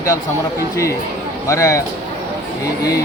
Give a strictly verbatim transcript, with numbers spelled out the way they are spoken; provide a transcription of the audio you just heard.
సమర్పించి మరి ఈ ఈ.